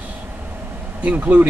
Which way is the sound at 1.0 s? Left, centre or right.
Right.